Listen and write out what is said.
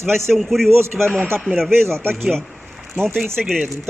Vai ser um curioso que vai montar a primeira vez, ó, tá aqui, ó. Não tem segredo. Então,